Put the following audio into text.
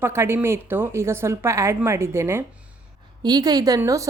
ಕಡಿಮೆ ಇತ್ತು, ಈಗ ಸ್ವಲ್ಪ ಆ್ಯಡ್ ಮಾಡಿದ್ದೇನೆ. ಈಗ ಇದನ್ನು.